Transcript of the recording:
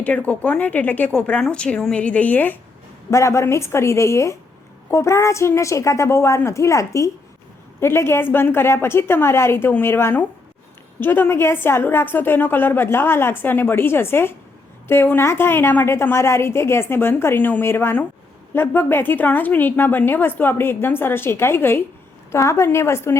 Coconut એટલે કે કોપરાનું છીણ ઉમેરી દઈએ, બરાબર મિક્સ કરી દઈએ. કોપરાના છીણને શેકાતા બહુ વાર નથી લાગતી, એટલે ગેસ બંધ કર્યા પછી જ તમારે આ રીતે ઉમેરવાનું. જો તમે ગેસ ચાલુ રાખશો તો એનો કલર બદલાવા લાગશે અને બળી જશે, તો એવું ના થાય એના માટે તમારે આ રીતે ગેસને બંધ કરીને ઉમેરવાનું. લગભગ 2થી 3 જ મિનિટમાં બંને વસ્તુ આપણી એકદમ સરસ શેકાઈ ગઈ. તો આ બંને વસ્તુને